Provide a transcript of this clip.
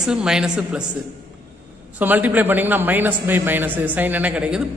Minus plus. So multiply பண்ணிங்கன்னா minus by minus sign என்ன கிடைக்குது?